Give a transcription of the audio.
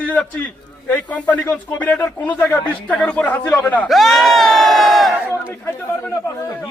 দিয়ে যাচ্ছি, এই কোম্পানিগঞ্জ কবিরহাটের কোন জায়গায় 20 টাকার উপরে হাসিল হবে না। কর্মী খাইতে পারবে না 5 টাকা।